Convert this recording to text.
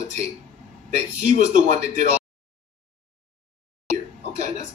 The tape. That he was the one that did all here. Okay, that's